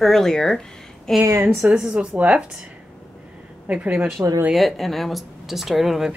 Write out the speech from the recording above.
Earlier, and so this is what's left, like pretty much literally it, and I almost destroyed one of my